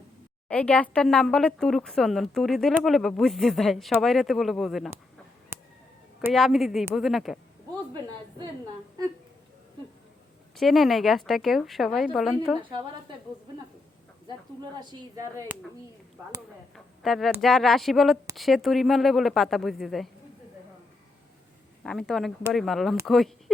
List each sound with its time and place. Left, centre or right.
0.4 s speech: centre
6.2 s speech: centre
10.6 s speech: centre
12.7 s a woman's voice: centre
14.8 s speech: centre
16.7 s speech: centre
21.8 s speech: centre